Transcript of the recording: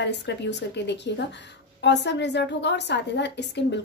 Scrub use करके देखिएगा, awesome result होगा और साथ ही साथ स्किन बिल्कुल।